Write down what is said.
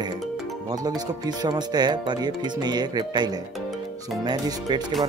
है। बहुत लोग इसको फिश समझते हैं, पर ये फिश नहीं है, एक रेप्टाइल है। सो मैं जिस पेट्स के बारे